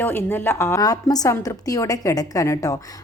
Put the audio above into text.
എന്നുള്ള ആത്മസംതൃപ്തിയോടെ കിടക്കുകയാണ് കേട്ടോ.